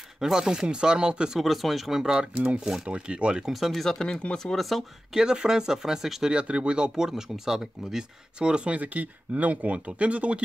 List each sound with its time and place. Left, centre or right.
0.2 s speech: centre
1.4 s speech: centre
2.1 s speech: right
3.5 s speech: centre
4.0 s speech: left
4.6 s speech: centre
5.1 s speech: centre
6.3 s speech: right
7.1 s speech: centre
8.4 s speech: right
8.7 s speech: right